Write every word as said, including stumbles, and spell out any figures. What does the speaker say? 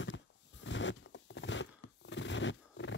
(no speech)